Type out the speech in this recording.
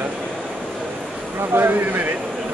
Have a minute.